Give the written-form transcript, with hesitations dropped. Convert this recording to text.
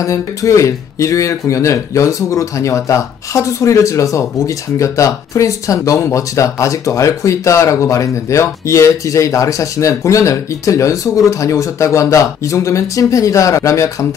하는 토요일, 일요일 공연을 연속으로 다녀왔다. 하도 소리를 질러서 목이 잠겼다. 프린수찬 너무 멋지다. 아직도 앓고 있다 라고 말했는데요. 이에 DJ 나르샤 씨는 공연을 이틀 연속으로 다녀오셨다고 한다. 이 정도면 찐팬이다 라며.